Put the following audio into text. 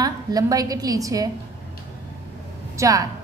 લંબાઈ કેટલી છે? 4.